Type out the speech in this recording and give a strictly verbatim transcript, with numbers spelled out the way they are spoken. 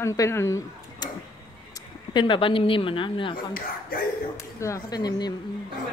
มันเป็นอัน เป็นแบบว่านิ่มๆอ่ะนะเนื้อเขา เกลือเขาเป็นนิ่มๆอืม